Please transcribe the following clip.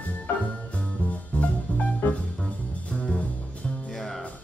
Yeah.